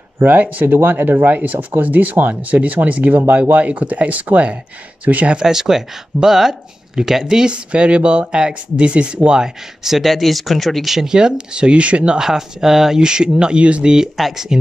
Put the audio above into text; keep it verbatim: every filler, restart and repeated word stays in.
Right, so the one at the right is of course this one. So this one is given by y equal to x squared. So we should have x squared. But look at this variable x, this is y. So that is contradiction here. So you should not have, uh, you should not use the x in.